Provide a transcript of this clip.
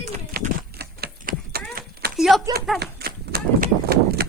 Yok yok lan.